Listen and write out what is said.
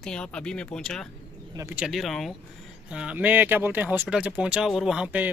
हैं आप, अभी मैं पहुंचा, अभी चल ही रहा हूँ। मैं क्या बोलते हैं हॉस्पिटल जब पहुंचा और वहाँ पे।